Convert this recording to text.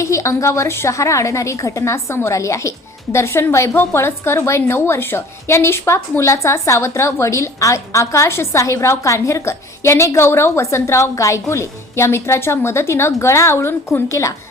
ही अंगावर शहारा आणणारी घटना समोर आली आहे. दर्शन वैभव पळसकर वय 9 वर्ष या निष्पाप मुलाचा सावत्र वडील आकाश साहेबराव कान्हेरकर याने गौरव वसंतराव गायगोले या मित्राच्या मदतीनं गळा आवळून खून केला.